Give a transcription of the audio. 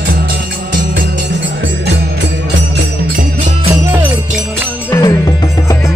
Nitai Gaur Premanande.